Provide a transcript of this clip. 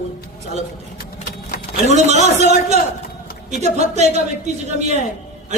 चालत होते. आणि म्हणून मला असं वाटलं, इथे फक्त एका व्यक्तीची कमी आहे. आणि